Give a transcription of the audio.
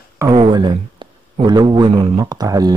أولا، ألون المقطع.